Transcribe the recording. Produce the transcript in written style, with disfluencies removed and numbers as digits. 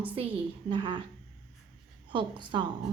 4 นะคะ 6 2